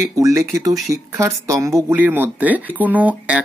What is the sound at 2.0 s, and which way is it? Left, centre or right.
Speech, right.